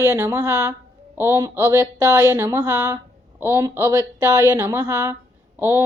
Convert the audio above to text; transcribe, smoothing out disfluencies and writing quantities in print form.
नमः. ओम अव्यक्ताय नमः. ओम अव्यक्ताय नमः. ओम.